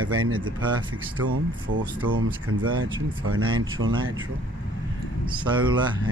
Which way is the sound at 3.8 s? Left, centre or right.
Right.